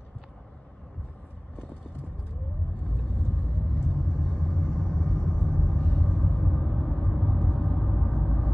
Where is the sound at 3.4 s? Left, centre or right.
Centre.